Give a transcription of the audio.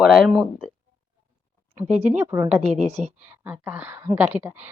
কড়াইয়ের মধ্যে ভেজে নিয়ে ফোড়নটা দিয়ে দিয়েছি। আর গাঠিটা।